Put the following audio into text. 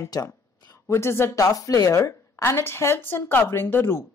Which is a tough layer and it helps in covering the root.